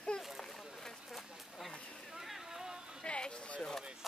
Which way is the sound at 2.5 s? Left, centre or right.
Centre.